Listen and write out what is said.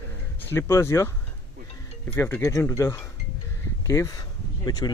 Slippers here if you have to get into the cave, which will